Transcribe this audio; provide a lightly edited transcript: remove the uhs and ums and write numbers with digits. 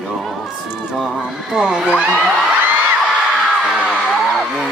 여수 밤바다.